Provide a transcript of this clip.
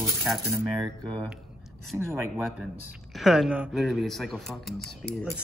Captain America. These things are like weapons. I know. Literally, it's like a fucking spear.